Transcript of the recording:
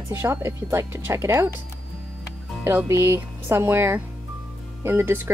Etsy shop if you'd like to check it out. It'll be somewhere in the description.